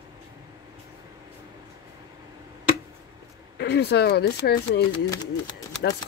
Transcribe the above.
So this person is that's